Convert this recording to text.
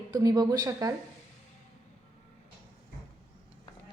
तुम्ही बघू शकाल.